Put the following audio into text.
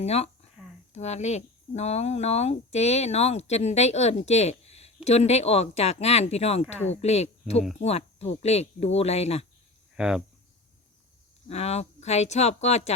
เนาะ ค่ะ ตัวเลขน้องน้องเจ๊น้องจนได้เอิ้นเจ๊จนได้ออกจากงานพี่น้อง ค่ะ ถูกเลขทุกงวด ถูกเลขดูอะไรนะ ครับ เอาใครชอบก็จัด